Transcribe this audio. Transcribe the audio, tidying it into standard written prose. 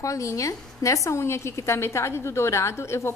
Colinha. Nessa unha aqui que tá metade do dourado, eu vou